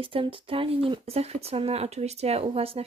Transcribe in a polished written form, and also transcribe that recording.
Jestem totalnie nim zachwycona. Oczywiście u Was na